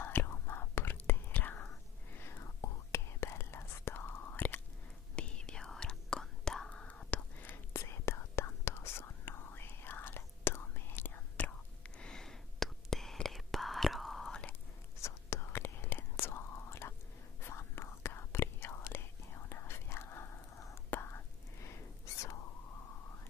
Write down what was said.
Roma porterà. Che bella storia, vi ho raccontato. Se do tanto sonno e a letto me ne andrò. Tutte le parole sotto le lenzuola fanno capriole e una fiaba. Sogna.